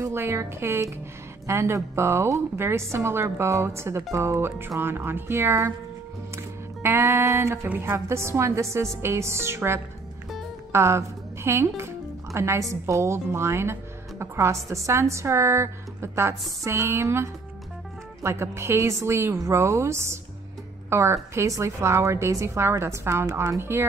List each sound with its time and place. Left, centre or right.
0.0 s a woman's voice: right